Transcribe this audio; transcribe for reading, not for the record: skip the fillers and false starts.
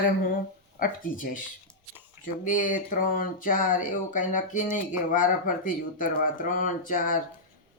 હું અટકી જઈશ. જો 2, 3, 4 એવું કાંઈ નક્કી નહીં કે વારાફરતી જ ઉતરવા, 3, 4.